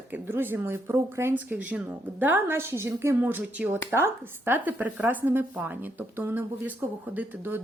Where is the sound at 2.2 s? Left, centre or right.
Right.